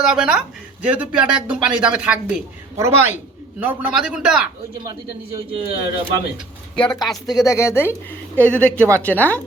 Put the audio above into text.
যাবে না, যেহেতু পেয়ারটা একদম পানির দামে থাকবে। বড় ভাই, নরকুনা মাদি কোনটা? ওই যে মাটিটা নিচে, ওই যে বামে। পেয়ারটা কাছ থেকে দেখা দেই, এই যে দেখতে পাচ্ছেন, হ্যাঁ।